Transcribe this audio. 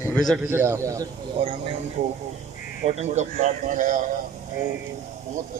Visit किया और हमने उनको कॉटन का प्लाट दिखाया। वो बहुत।